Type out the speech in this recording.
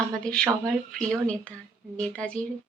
আমাদের সবার প্রিয় নেতা নেতাজির।